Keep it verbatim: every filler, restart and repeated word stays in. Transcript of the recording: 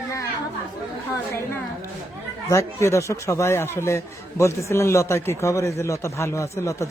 না, সব কিছু খাওয়া যায় না। যাক প্রিয় দর্শক, সবাই আসলে বলতেছিলেন লতার কি খবর, এই যে লতা ভালো আছে, লতা।